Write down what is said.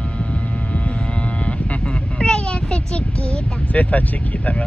Pero ya estoy chiquita. Sí, está chiquita, mi